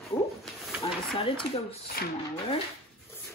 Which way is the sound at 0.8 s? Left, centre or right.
Centre.